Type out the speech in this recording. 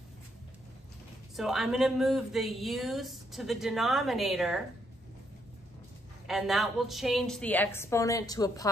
So I'm going to move the u's to the denominator, and that will change the exponent to a